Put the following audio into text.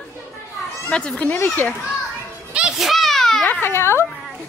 Met een vriendinnetje. Ik ga! Ja, ga jij ook?